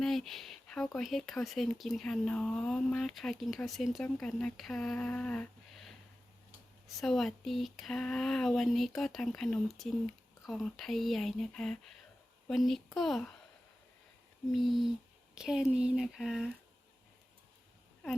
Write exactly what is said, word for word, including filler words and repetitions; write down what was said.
ในเฮาก็เฮ็ดข้าวเส้นกินค่ะเนาะมาค่ะกินข้าวเส้นจ้อมกันนะคะ สวัสดีค่ะ วันนี้ก็ทำขนมจีนของไทยใหญ่นะคะ วันนี้ก็ มีแค่นี้นะคะ